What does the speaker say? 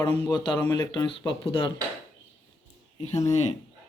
আরম্ভ তারম ইলেকট্রনিক্স পাপ্পুদার। এখানে।